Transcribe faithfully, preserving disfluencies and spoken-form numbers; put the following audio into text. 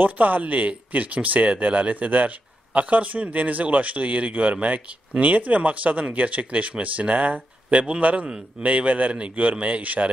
Orta halli bir kimseye delalet eder. Akarsuyun denize ulaştığı yeri görmek, niyet ve maksadın gerçekleşmesine ve bunların meyvelerini görmeye işaret.